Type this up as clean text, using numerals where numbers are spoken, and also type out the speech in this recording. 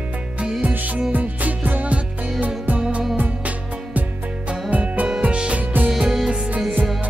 Пишу в тетрадке ноль, а по щеке слеза.